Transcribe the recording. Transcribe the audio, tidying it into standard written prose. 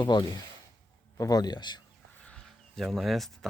Powoli. Powoli, Jasiu. Gdzie ona jest? Tam.